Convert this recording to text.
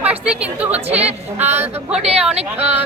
পারছি, কিন্তু হচ্ছে ভোটে অনেক।